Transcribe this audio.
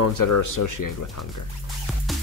That are associated with hunger.